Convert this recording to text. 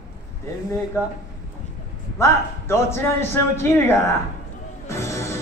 伝令か。まあどちらにしても切るがな。